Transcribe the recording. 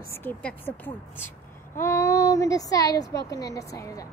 Escape, that's the point. And the side is broken and the side is up.